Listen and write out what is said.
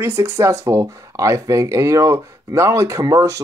Successful, I think. And, you know, not only commercially,